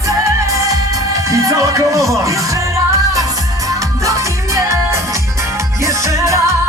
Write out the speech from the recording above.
I cała Klonowa. Jeszcze raz, dotknij mnie, jeszcze raz.